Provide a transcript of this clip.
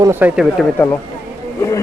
साहित्य भेटते मित्रांनो.